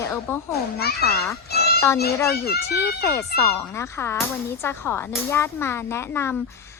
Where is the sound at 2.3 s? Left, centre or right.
Left.